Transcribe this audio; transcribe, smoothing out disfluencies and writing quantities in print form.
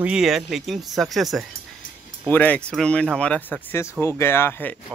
हुई है, लेकिन सक्सेस है, पूरा एक्सपेरिमेंट हमारा सक्सेस हो गया है।